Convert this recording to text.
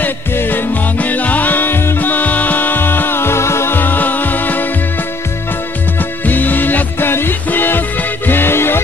Queman el alma y las caricias que yo.